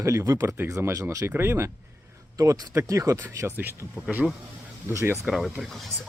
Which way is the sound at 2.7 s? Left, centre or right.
Right.